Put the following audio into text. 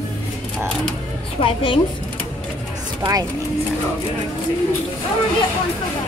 Spy things. Spy things. I want to get one for that.